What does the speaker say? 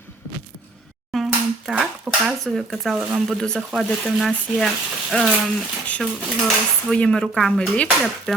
Так, показую, казала вам, буду заходити. У нас є, що своїми руками ліплять. Прям.